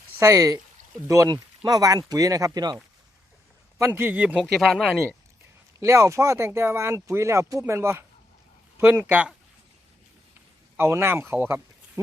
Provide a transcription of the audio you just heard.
ใส่โดรนมาหว่านปุ๋ยนะครับ พี่น้อง วันที่ 26ที่ผ่านมานี่ แล้วพอตั้งแต่หว่านปุ๋ยแล้วปุ๊บแม่นบ่ เพิ่นกะ เอาน้ำเขาครับ